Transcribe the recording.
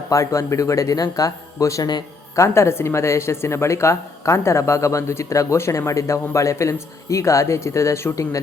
Part 1 ಬಿಡುಗಡೆ ದಿನಾಂಕ ಘೋಷಣೆ. ಕಾಂತಾರ ಸಿನಿಮಾದ ಯಶಸ್ಸಿನ ಬಳಿಕ ಕಾಂತಾರ ಭಾಗ 1 ಚಿತ್ರ ಘೋಷಣೆ ಮಾಡಿದ್ದ ಹೊಂಬಾಳೆ ಫಿಲ್ಮ್ಸ್ ಈಗ ಅದೇ ಚಿತ್ರದ ಶೂಟಿಂಗ್ನಲ್ಲಿ.